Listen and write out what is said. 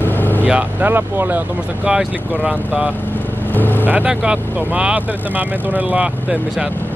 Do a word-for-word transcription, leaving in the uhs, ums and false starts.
Ja tällä puolella on tuommoista kaislikkorantaa. Lähdetään kattoo. Mä ajattelin, että mä menen tuonne Lahteen, missä.